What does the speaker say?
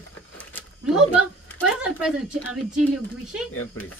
Mo ba? Pwede sa price ang red chili ug sushi? Yeah, please.